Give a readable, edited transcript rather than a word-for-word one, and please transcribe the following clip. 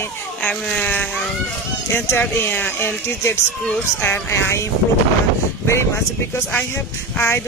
Am entered in LTZ groups and I improve very much because I.